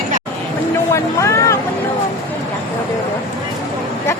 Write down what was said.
มันนวลมาก มันนวลเดี๋ยวเดี๋ยวเดี๋ยวอยาก